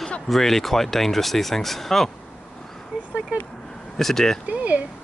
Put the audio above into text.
Really quite dangerous, these things. Oh. It's like a... It's a deer. Deer.